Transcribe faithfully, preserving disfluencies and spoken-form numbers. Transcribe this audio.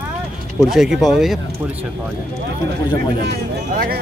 পরিচয় কি পাওয়া গেছে? পরিচয় পাওয়া যায়, পরিচয় পাওয়া যায়।